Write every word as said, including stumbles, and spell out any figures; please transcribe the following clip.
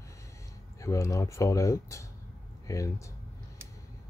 It will not fall out, and.